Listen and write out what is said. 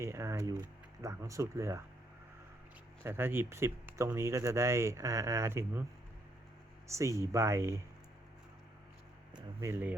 AR อยู่หลังสุดเลยอะ แต่ถ้าหยิบ10ตรงนี้ก็จะได้ RR ถึง 4 ใบ ไม่เลว